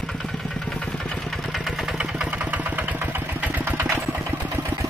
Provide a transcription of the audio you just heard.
(no speech)